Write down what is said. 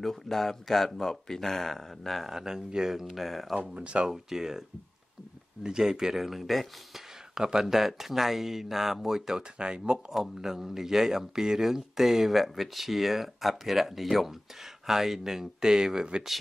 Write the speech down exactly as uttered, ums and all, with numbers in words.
មនុស្សដើមកើតមកពីណាណាអានឹងយើងអ៊ំមិនសូវជានិយាយពីរឿងហ្នឹងទេក៏ប៉ុន្តែថ្ងៃណាមួយទៅថ្ងៃមុខអ៊ំនឹងនិយាយអំពីរឿងទេវវិទ្យាអភិរក្សនិយមហើយនឹងទេវវិទ្យា។